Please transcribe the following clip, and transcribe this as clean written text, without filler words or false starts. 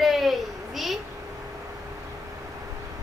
3 e...